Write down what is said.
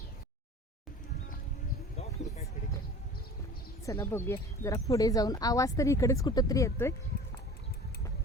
चला बघूया जरा पुढे जाऊन. आवाज तर इकडेच कुठंतरी येतोय.